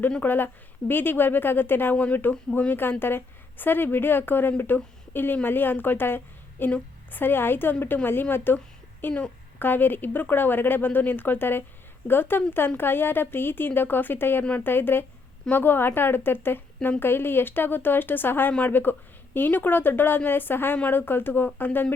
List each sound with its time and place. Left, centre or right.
0.2 s a woman's voice: left